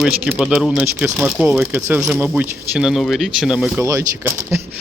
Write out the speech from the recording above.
Невеличкі подаруночки, смаколики. Це вже, мабуть, чи на Новий рік, чи на Миколайчика.